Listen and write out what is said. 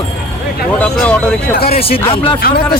মোট আপনার auto rickshaw সরকারের সিদ্ধান্ত। আমরা সরকারের।